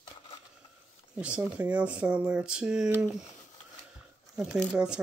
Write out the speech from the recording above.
There's something else down there too. I think that's